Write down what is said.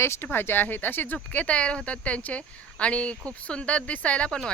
Best भाज्या आहेत. असे झुपके तयार होतात त्यांचे आणि खूप सुंदर दिसायला पण वाटतात.